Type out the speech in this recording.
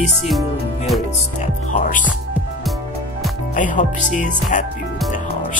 She will marry that horse. I hope she is happy with the horse.